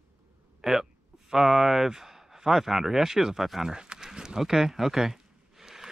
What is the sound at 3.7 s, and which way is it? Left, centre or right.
Speech, centre.